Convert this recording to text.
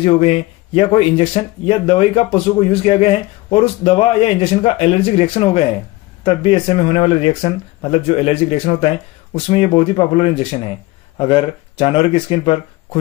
हो गए हैं या कोई इंजेक्शन या दवाई का पशु को यूज किया गया है और उस दवा या इंजेक्शन का एलर्जिक रिएक्शन हो गया है, तब भी ऐसे में होने वाला रिएक्शन मतलब जो एलर्जिक रिएक्शन होता है उसमें ये बहुत ही पॉपुलर इंजेक्शन है। अगर जानवर की स्किन पर